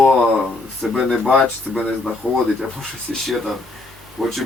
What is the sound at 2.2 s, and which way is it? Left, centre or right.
Speech, centre.